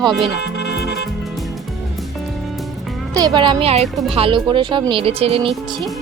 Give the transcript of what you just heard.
হবে না। তো এবার আমি আরেকটু ভালো করে সব নেড়ে চেড়ে নিচ্ছি।